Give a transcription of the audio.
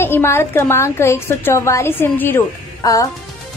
इमारत क्रमांक 144 MG road.